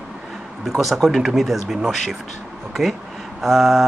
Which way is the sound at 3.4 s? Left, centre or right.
Centre.